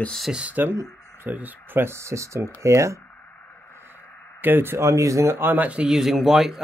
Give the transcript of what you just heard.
System. So just press system here. Go to, I'm actually using white.